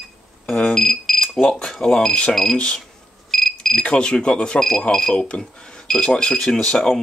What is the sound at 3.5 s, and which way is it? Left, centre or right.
Speech, centre.